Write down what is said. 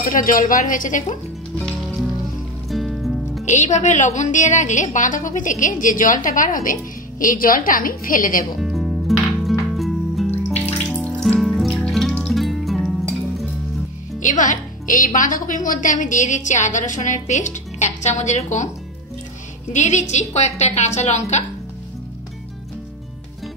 কতটা জল বার হয়েছে দেখুন। এইভাবে লবণ দিয়ে রাখলে বাঁধাকপি থেকে যে জলটা বার হবে এই জলটা আমি ফেলে দেব। এবার এই বাঁধাকপির মধ্যে আমি দিয়ে দিচ্ছি আদা রসুনের পেস্ট 1 চামচের কম, দিয়ে দিচ্ছি কয়েকটা কাঁচা লঙ্কা।